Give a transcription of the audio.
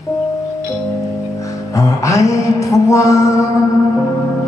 Or I for one.